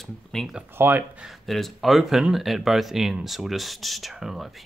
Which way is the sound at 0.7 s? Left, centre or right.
Right.